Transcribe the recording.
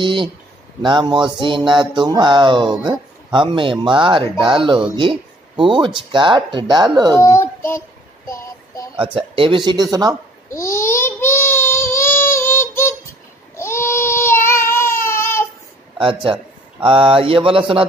ना मौसी ना तुम आओगे, हमें मार डालोगी, पूछ काट डालोगी। अच्छा, ABCD सुनाओ। E B D E S। अच्छा, ये वाला सुना।